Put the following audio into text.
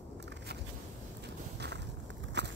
(no speech)